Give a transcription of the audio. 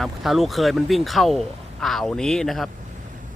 ถ้าลูกเคยมันวิ่งเข้าอ่าวนี้นะครับ